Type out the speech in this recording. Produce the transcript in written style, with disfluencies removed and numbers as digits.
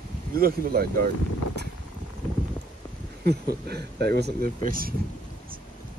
You look like dark. Like what's up the face?